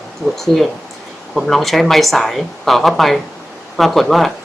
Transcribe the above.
ตัวเครื่อง ผมลองใช้ไมค์สายต่อเข้าไป ปรากฏว่า